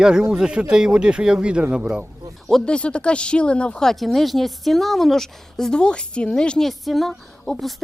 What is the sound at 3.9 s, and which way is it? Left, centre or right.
A woman's voice, centre.